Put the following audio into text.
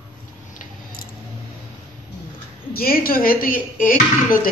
ये जो है तो ये 1 किलो।